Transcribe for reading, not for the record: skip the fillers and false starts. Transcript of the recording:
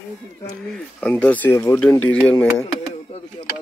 अंदर से would interior में है।